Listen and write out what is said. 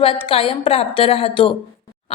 कायम प्राप्त राहतो.